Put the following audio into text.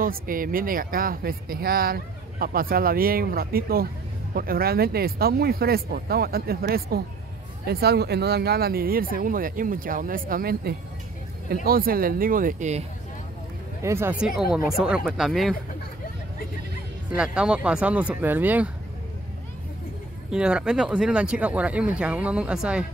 Que vienen acá a festejar, a pasarla bien un ratito, porque realmente está muy fresco, está bastante fresco. Es algo que no dan ganas ni de irse uno de aquí, mucha, honestamente. Entonces les digo de que es así como nosotros pues también la estamos pasando súper bien. Y de repente conseguir una chica por aquí, mucha, uno nunca sabe.